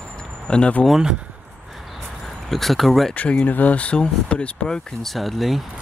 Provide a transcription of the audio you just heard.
Another one. Looks like a retro Universal, but it's broken sadly.